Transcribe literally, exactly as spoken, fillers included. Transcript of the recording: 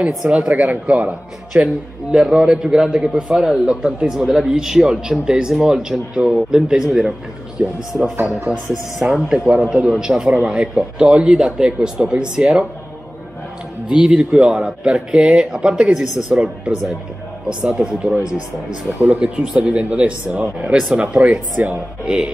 Inizia un'altra gara ancora. Cioè l'errore più grande che puoi fare è all'ottantesimo della bici o al centesimo, al centoventesimo dire: oh, cacchio, adesso devo fare ancora sessanta e quarantadue, non ce la farò mai. Ecco, togli da te questo pensiero, vivi il qui ora, perché a parte che esiste solo il presente, passato e futuro non esistono, esistono quello che tu stai vivendo adesso, no? Il resto è una proiezione. E